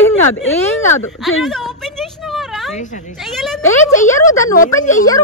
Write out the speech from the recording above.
ఏం కాదు, ఏం కాదు. ఏ చెయ్యరు, దాన్ని ఓపెన్ చెయ్యరు.